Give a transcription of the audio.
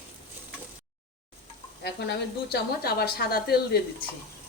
এখন আমি 2 চামচ আবার সাদা তেল দিয়ে দিচ্ছি।